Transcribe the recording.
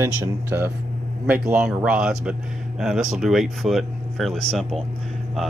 Extension to make longer rods, but this will do 8 foot, fairly simple.